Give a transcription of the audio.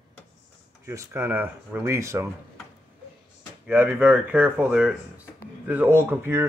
Just kind of release them. You gotta be very careful there. This is an old computer,